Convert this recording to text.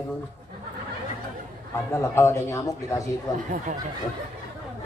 Ada lah. Kalau ada nyamuk dikasih itu.